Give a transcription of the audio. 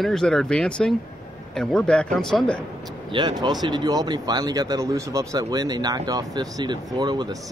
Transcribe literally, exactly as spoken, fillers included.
Winners that are advancing, and we're back on Sunday. Yeah, twelve-seeded UAlbany finally got that elusive upset win. They knocked off fifth-seeded Florida with a